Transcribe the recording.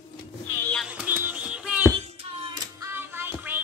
Hey, I'm a speedy race car. I like race.